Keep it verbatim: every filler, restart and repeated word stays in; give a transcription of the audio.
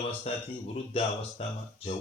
અવસ્થાથી વૃદ્ધાવસ્થામાં જવું.